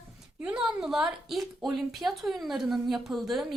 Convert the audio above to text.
Yunanlılar ilk olimpiyat oyunlarının yapıldığı